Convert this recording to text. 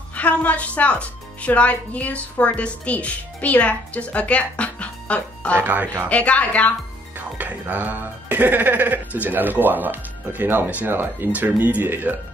How much salt should I use for this dish？B 咧就是 again，一加一加。一加一加。求其啦，最简单的过完了。OK，那我们现在来 intermediate 的。